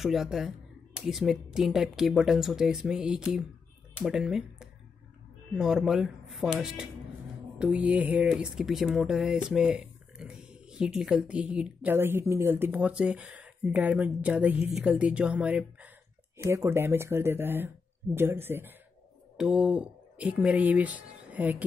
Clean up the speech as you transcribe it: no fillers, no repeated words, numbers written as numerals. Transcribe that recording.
हो जाता है। इसमें तीन टाइप के बटन्स होते हैं, इसमें एक ही बटन में नॉर्मल, फास्ट। तो ये है, इसके पीछे मोटर है, इसमें हीट निकलती है, हीट ज़्यादा हीट नहीं निकलती। बहुत से ड्रायर में ज़्यादा हीट निकलती है जो हमारे हेयर को डैमेज कर देता है जड़ से। तो एक मेरा ये भी है कि।